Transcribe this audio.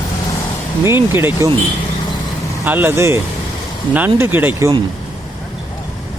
மீன் கிடைக்கும் அல்லது நண்டு கிடைக்கும்.